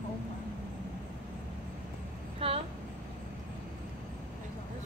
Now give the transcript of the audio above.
Huh?